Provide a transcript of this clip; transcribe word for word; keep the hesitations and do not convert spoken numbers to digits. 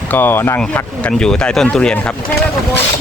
ก็นั่งพักกันอยู่ใต้ต้นทุเรียนครับ